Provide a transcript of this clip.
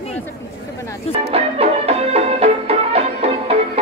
(no speech)